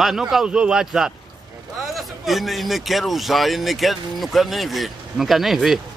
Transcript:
Mas nunca usou o WhatsApp? E nem quero usar, e nem quero, não quero nem ver. Não quer nem ver.